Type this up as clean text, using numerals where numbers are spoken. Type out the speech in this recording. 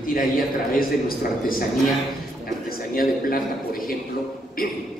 Ahí a través de nuestra artesanía, la artesanía de plata, por ejemplo.